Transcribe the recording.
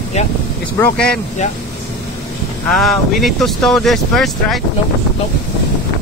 Yeah. It's broken. Yeah. We need to store this first, right? No.